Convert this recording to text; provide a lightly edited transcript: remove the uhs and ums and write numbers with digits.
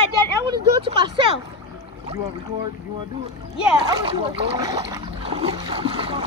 Daddy, I want to do it to myself. You want to record? You want to do it? Yeah, I want to do it.